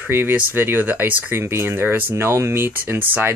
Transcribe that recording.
Previous video, the ice cream bean, there is no meat inside.